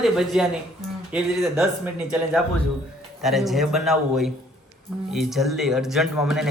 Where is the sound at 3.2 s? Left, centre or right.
Centre.